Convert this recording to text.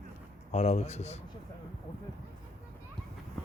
Aralıksız.